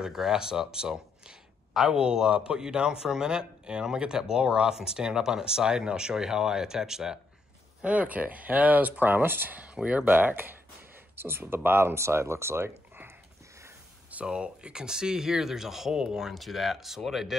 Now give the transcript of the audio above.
The grass up. So I will put you down for a minute, and I'm gonna get that blower off and stand it up on its side, and I'll show you how I attach that. Okay, as promised, we are back. This is what the bottom side looks like. So you can see here there's a hole worn through that. So what I did